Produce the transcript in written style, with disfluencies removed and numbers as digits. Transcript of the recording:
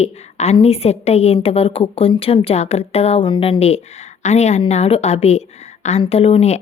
అన్నీ సెట్ అయ్యేంత వరకు కొంచెం జాగ్రత్తగా ఉండండి అని అన్నాడు అభి. అంతలోనే.